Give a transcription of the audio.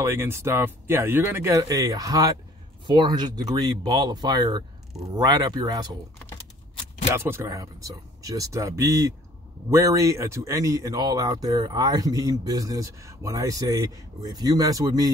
And stuff. Yeah, you're gonna get a hot 400-degree ball of fire right up your asshole. That's what's gonna happen. So just be wary to any and all out there. I mean business when I say if you mess with me,